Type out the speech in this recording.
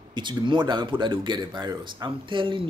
It will be more than people that they will get the virus. I'm telling.